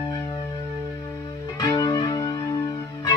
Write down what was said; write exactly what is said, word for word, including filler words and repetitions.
(no speech)